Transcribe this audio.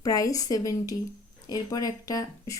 Price 70। এরপর একটা।